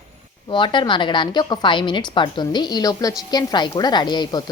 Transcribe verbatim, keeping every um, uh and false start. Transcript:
Water మరగడానికి ఒక five minutes పడుతుంది. ఈ లోపల చికెన్ ఫ్రై కూడా రెడీ అయిపోతుంది.